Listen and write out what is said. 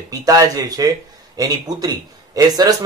પિતા જે છે એની પુત્રી એ સરસ.